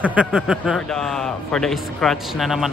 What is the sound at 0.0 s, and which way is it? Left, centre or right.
A man's voice, centre.